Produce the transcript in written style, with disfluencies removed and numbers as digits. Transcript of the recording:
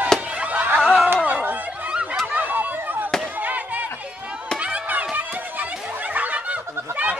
Oh.